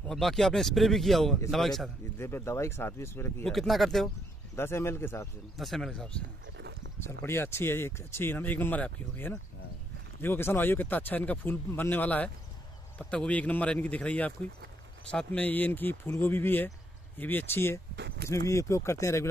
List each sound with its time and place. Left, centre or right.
0.1 s speech: centre
2.1 s speech: left
3.4 s speech: centre
4.6 s speech: left
5.6 s speech: centre
7.2 s speech: left